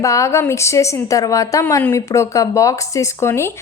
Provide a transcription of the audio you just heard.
బాగా మిక్స్ చేసిన తర్వాత మనం ఇప్పుడు ఒక బాక్స్ తీసుకొని.